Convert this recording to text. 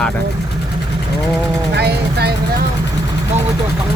าทนะ โอ้ ใส่ไปแล้ว มองกระจกฝั่ง